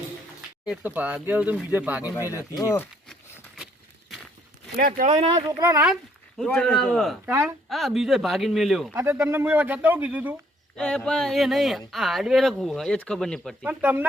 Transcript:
એક તો ભાગ્યો તો બીજે ભાગીને મેલ્યો હતી. એટલે ચડાઈ ના છોકરા ના. હું ચડાવ? કારણ હા, બીજે ભાગીને મેલ્યો. આ તો તમને હું એવા જતો કીધું તું. એ પણ એ નહીં, આ હાર્ડવેર રખવું હોય એ જ ખબર નહીં પડતી. પણ તમને.